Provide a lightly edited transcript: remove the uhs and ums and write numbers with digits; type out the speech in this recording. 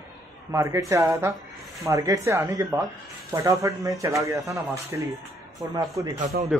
Market से आया था, मार्केट से आने के बाद फटाफट मैं चला गया था नमाज़ के लिए। और मैं आपको दिखाता हूँ, देखो।